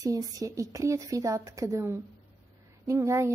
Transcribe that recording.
E criatividade de cada um. Ninguém.